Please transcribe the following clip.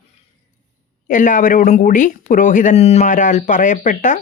എല്ലാവരോടും കൂടി പുരോഹിതന്മാരാൽ പറയപ്പെട്ട